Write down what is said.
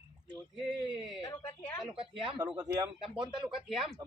อยู่ที่ ตลุกกระเทียม ตลุกกระเทียม ตลุกกระเทียม ตำบลตลุกกระเทียม